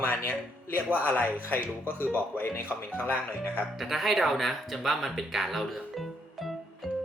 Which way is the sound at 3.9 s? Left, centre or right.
Centre.